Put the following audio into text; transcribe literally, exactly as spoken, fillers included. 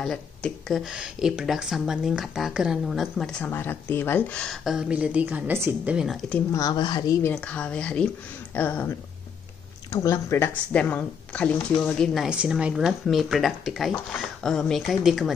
ඔයාලත් එක්ක ඒ ප්‍රොඩක්ට් සම්බන්ධයෙන් කතා කරන්න වුණත් මට සමහරක් දේවල් මිලදී ගන්න සිද්ධ වෙනවා. ඉතින් මාව හරි වෙන කාව හරි ඔයගොල්ලන් ප්‍රොඩක්ට්ස් දැන් මං කලින් කිව්වා වගේ නයිසිනමයිඩ් වුණත් මේ ප්‍රොඩක්ට් එකයි මේකයි දෙකම.